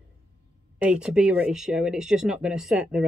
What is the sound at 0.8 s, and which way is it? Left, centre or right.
Speech, centre.